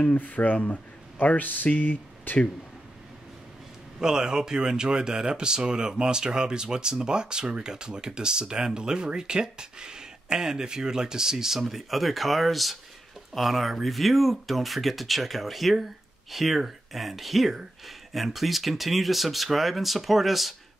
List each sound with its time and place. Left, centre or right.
0.0 s speech: left
4.0 s speech: centre